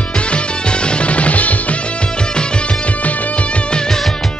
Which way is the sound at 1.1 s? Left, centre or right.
Left.